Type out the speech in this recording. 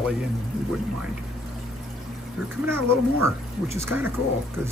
And you wouldn't mind. They're coming out a little more, which is kind of cool because